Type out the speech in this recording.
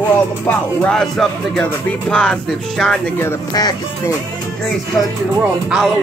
We're all about. Rise up together, be positive, shine together. Pakistan, greatest country in the world. Allah.